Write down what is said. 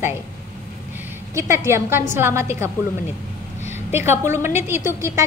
Kita diamkan selama 30 menit. 30 menit itu kita